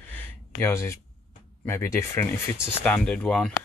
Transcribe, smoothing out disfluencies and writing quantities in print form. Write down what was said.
Yours is maybe different if it's a standard one.